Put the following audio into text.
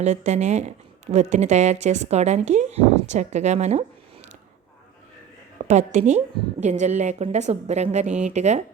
అనే ఒత్తిని తయారు చేసుకోవడానికి చక్కగా మనం పత్తిని గింజలు లేకుండా శుభ్రంగా నీట్గా.